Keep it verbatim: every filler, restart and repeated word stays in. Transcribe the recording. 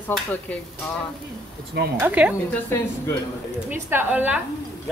It's also okay. Uh, It's normal. Okay. Intestine's good. Mister Ola.